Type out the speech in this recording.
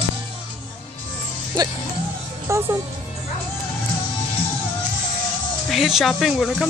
Look, awesome. I hate shopping when it comes.